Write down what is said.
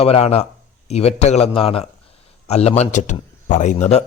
അവരാണ് ഇവറ്റകളെന്നാണ് അല്ലമാൻ ചേട്ടൻ പറയുന്നത്.